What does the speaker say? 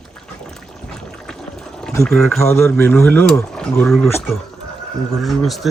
দুপুরের খাওয়া দাওয়ার মেনু হলো গরুর গোস্ত। গরুর গোস্তের।